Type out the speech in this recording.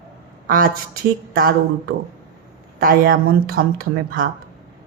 আজ ঠিক তার উল্টো, তাই এমন থমথমে ভাব।